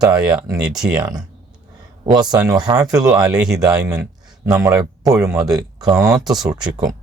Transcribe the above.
നിധിയാണ്. വസനുഹാഫിളു അലൈഹി ദായിമൻ, നമ്മളെപ്പോഴും അത് കാത്തു സൂക്ഷിക്കും.